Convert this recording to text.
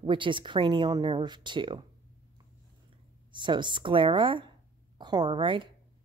which is cranial nerve 2. So sclera, choroid,